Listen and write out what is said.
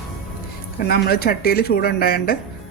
കാരണം നമ്മൾ ചട്ടിയിൽ ചൂടുണ്ടായതുകൊണ്ട്.